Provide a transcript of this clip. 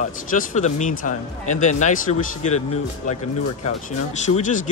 Just for the meantime. And then nicer, we should get a newer couch, you know? Should we just get